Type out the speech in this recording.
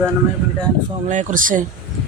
പീഡാനുഭവങ്ങളെക്കുറിച്ച്.